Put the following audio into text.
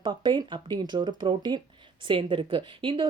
Papain அப்படின்ற ஒரு protein சேர்ந்துருக்கு. இந்த